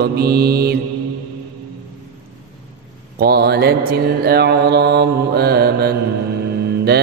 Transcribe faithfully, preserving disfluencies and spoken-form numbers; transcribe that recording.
خبير. قالت الأعراب آمنا.